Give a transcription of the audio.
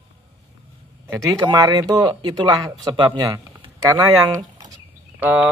Jadi kemarin itulah sebabnya. Karena yang